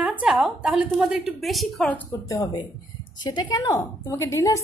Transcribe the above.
না চাও তাহলে তোমাদের একটু বেশি খরচ করতে হবে। সেটা কেন? তোমাকে ডিনার।